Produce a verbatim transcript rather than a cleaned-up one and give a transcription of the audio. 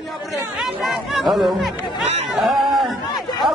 Hello. Uh,